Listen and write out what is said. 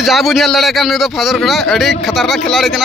ᱡᱟᱦᱟᱸ ᱵᱚᱱ ᱧᱮᱞ ᱫᱟᱲᱮᱭᱟᱜ ᱠᱟᱱ, ᱱᱩᱭ ᱫᱚ ᱯᱷᱟᱫᱟᱨ ᱠᱟᱱᱟ, ᱟᱹᱰᱤ ᱠᱷᱟᱛᱟᱨᱱᱟᱠ ᱠᱷᱤᱞᱟᱲᱤ ᱠᱟᱱᱟ᱾